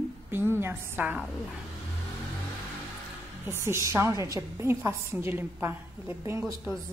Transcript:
Limpinha a sala. Esse chão, gente, é bem facinho de limpar. Ele é bem gostosinho.